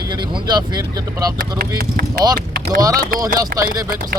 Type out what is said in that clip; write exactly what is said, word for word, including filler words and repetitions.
جیہڑی ہنجھا فیر جت پراپت کرو گی اور دوبارہ دو ہزار ستائی دے وچ۔